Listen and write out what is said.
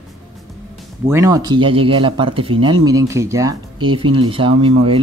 Bueno, aquí ya llegué a la parte final. Miren que ya he finalizado mi modelo.